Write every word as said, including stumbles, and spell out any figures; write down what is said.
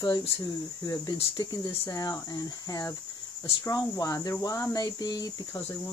Folks who, who have been sticking this out and have a strong why. Their why may be because they want